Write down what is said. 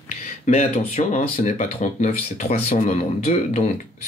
Mais attention, hein, ce n'est pas 39, c'est 392, donc.